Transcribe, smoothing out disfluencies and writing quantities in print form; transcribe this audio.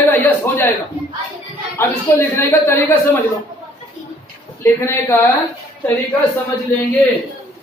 Yes हो जाएगा। अब इसको लिखने का तरीका समझ लो, लिखने का तरीका समझ लेंगे।